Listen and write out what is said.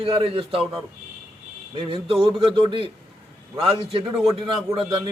గారే చేస్తూ ఉన్నారు. మేము ఎంత ఓపికతోటి రాగి చెట్టును కొట్టినా కూడా దాన్ని.